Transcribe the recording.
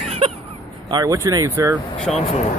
All right, what's your name, sir? Sean Ford.